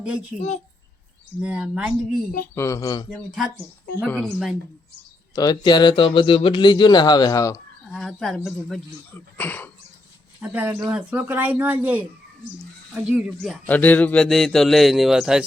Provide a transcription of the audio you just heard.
દેશી ને માંડવી હમ હમ એવું થતું, મગની માંડવી. તો અત્યારે તો બધું બદલી ગયું ને હાવે હાવ. આ અત્યારે બધું બદલી ગયું. અત્યારે ડોહા છોકરા ન લે 2.5 રૂપિયા. 2.5 રૂપિયા દે તો લે, એની વાત.